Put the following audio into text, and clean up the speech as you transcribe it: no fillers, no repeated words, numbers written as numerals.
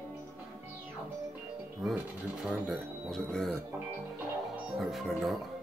Right, we didn't find it. Was it there? Hopefully not.